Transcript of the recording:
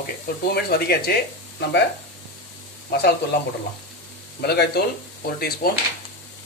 Okay, ஒரு 2 minutes வதக்கியாச்சு. நம்ம மசாலா தூள்லாம் போட்டுடலாம். மிளகாய் தூள் 1 டீஸ்பூன்.